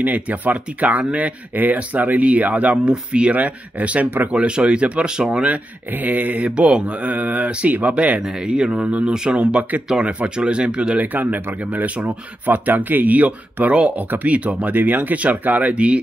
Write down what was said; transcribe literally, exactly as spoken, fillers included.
A farti canne e a stare lì ad ammuffire eh, sempre con le solite persone e boh, eh, sì, va bene, io non, non sono un bacchettone, faccio l'esempio delle canne perché me le sono fatte anche io, però ho capito, ma devi anche cercare di.